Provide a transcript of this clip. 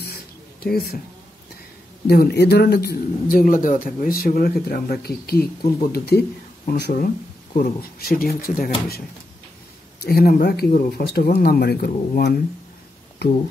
ঠিক আছে। দেখুন, এ ধরনের যেগুলো দেওয়া থাকবে সেগুলোর ক্ষেত্রে আমরা কি কি কোন পদ্ধতি অনুসরণ করব সেটি হচ্ছে দেখার বিষয়। এখানে আমরা কি করব, first of all numbering করব 1 2।